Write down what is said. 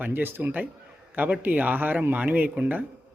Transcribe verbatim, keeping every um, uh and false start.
పనిచేస్తూ ఉంటాయి. కాబట్టి ఆహారం మానివేయకుండా.